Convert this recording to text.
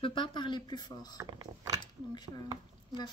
Peux pas parler plus fort. Donc, il va